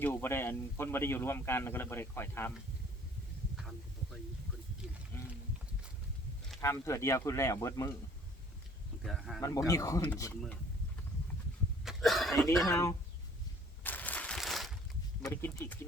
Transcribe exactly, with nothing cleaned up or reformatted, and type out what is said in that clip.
อยู่บ่ได้อันคนบ่ได้อยู่ร่วมกันแล้วก็เลยบ่ได้ค่อยทำ คำก็บ่ค่อยมีคนกิน อืมทำเถื่อเดียวคือแล้วเบิดมื้อ แต่อาหาร มันบ่มีคน เบิดมื้อ ไอ้นี่เฮาบ่ได้กินพริกกิน